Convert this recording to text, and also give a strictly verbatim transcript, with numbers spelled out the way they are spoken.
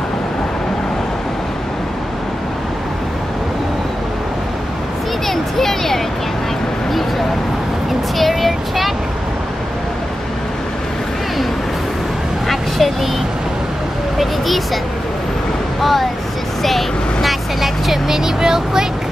See the interior again, like usual. Interior check. Hmm. Actually, pretty decent. Oh, let's just say nice electric Mini real quick.